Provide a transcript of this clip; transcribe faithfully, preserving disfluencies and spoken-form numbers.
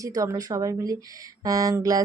তো আমরা সবাই মিলে গ্লাস।